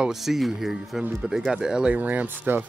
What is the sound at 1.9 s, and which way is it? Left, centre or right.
Speech, right.